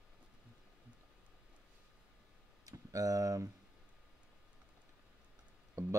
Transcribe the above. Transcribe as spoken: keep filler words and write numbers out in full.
Um,